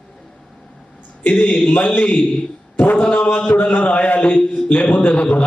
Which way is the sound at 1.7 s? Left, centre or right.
Left.